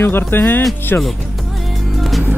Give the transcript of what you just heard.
करते हैं, चलो।